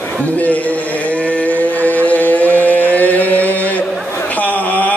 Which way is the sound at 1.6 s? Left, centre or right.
Left.